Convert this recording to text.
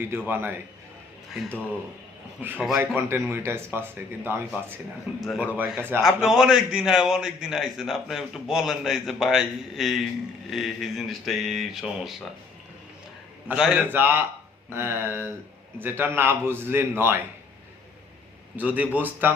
Video বানাই, কিন্তু সবাই কন্টেন্ট মনিটাইজ পাচ্ছে, কিন্তু আমি পাচ্ছি না। বড় ভাইয়ের কাছে আপনি অনেক দিন আইছেন, আপনি একটু বলেন নাই যে ভাই এই এই এই জিনিসটা এই সমস্যা। আসলে যেটা না বুঝলে নয়, যদি বুঝতাম।